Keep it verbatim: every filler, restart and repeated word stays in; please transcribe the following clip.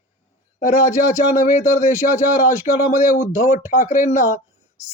राज्याच्या नव्हे तर देशाच्या राजकारणामध्ये उद्धव ठाकरेंना.